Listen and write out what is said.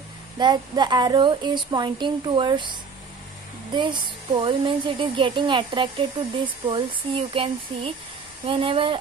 That the arrow is pointing towards this pole, means it is getting attracted to this pole. See, you can see whenever